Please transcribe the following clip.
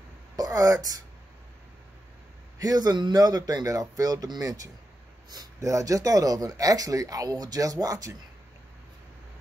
But here's another thing that I failed to mention that I just thought of, and actually I was just watching.